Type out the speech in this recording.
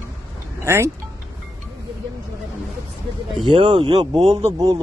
Ang? Yo'q, yo'q, bo'ldi, bo'ldi.